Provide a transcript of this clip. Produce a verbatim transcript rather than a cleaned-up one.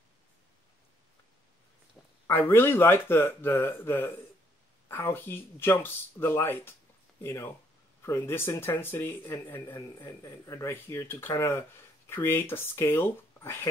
I really like the, the, the how he jumps the light, you know, from this intensity and, and, and, and, and right here to kinda create a scale, a